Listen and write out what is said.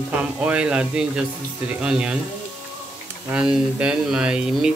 Palm oil are doing justice to the onion, and then my meat.